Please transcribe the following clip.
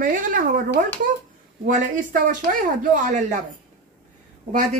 ما يغلى هوريه لكم، والاقيه استوى شوية هدلقه على اللبن. وبعد.